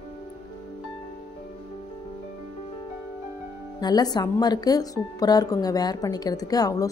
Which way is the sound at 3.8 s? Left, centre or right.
Centre.